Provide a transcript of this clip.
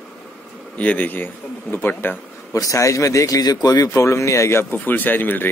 ये देखिए दुपट्टा, और साइज में देख लीजिए, कोई भी प्रॉब्लम नहीं आएगी आपको, फुल साइज मिल रही है।